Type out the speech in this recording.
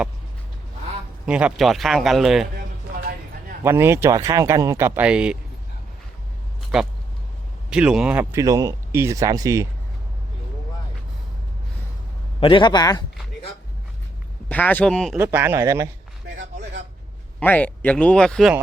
นี่ครับจอดข้างกันเลย วันนี้จอดข้างกันกับพี่หลงครับ พี่หลง E 13 C สวัสดีครับป๋า สวัสดีครับ พาชมรถป๋าหน่อยได้ไหม ได้ครับ เอาเลยครับ ไม่อยากรู้ว่าเครื่อง